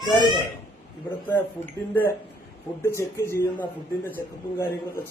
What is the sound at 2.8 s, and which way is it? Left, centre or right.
Speech, centre.